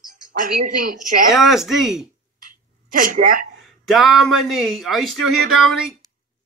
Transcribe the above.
Of using chess LSD. To death. Dominique, are you still here, Dominique?